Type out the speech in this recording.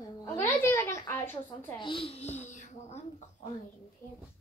I'm gonna do like an actual sunset. Well, I'm quiet.